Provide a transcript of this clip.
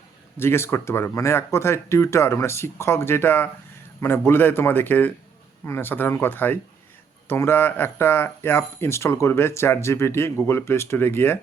জিজ্ঞেস করতে পারো। মানে এক কথায় টিউটার, মানে শিক্ষক যেটা মানে বলে দেয় তোমাদেরকে, মানে সাধারণ কথায়, তোমরা একটা অ্যাপ ইনস্টল করবে ChatGPT, Google play স্টোরে গিয়ে।